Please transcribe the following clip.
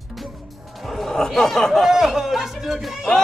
Oh, he's still good.